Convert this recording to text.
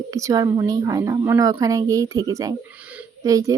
কিছু আর মনেই হয় না, মনে ওখানে গিয়েই থেকে যায়। তো এই যে।